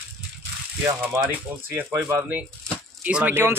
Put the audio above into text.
यह हमारी पॉलिसी है, कोई बात नहीं। इसमें कौन।